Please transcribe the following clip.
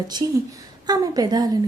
వచ్చి ఆమె పెదాలను.